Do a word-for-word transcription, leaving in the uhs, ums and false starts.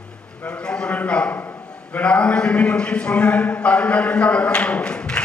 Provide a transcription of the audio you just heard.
Welcome करो इनका। गडाना ने बीबी मंजीत सोनिया है, ताली बजा के इनका welcome करो।